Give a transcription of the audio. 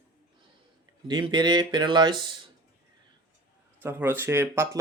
ডিম পেরে প্যারালাইজ, তারপর হচ্ছে পাতলা।